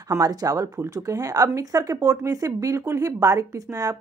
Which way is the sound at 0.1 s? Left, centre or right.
Right.